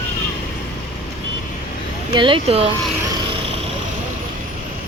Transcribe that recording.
ಎಲ್ಲೋಯ್ತು?